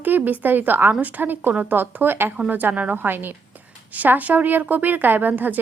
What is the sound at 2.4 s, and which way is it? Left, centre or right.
A woman's voice, right.